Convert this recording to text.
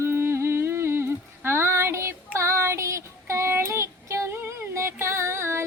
ആടിപ്പാടി കളിക്കുന്ന കാലം.